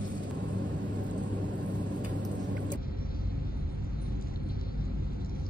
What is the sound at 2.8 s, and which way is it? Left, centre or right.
Vehicle, left.